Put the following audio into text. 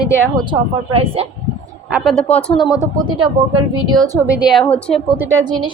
দেওয়া হচ্ছে অফার প্রাইসে। আপনাদের পছন্দ মতো প্রতিটা বোরকার ভিডিও ছবি দেওয়া হচ্ছে, প্রতিটা জিনিস।